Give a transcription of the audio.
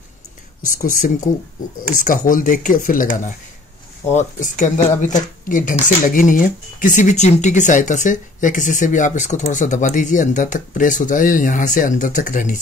उसको सिम को इसका होल देख के फिर लगाना है। और इसके अंदर अभी तक ये ढंग से लगी नहीं है। किसी भी चिमटी की सहायता से या किसी से भी आप इसको थोड़ा सा दबा दीजिए, अंदर तक प्रेस हो जाए, यहाँ से अंदर तक रहनी।